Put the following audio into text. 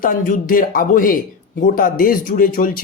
যুদ্ধের আবহে গোটা দেশ জুড়ে চলছে।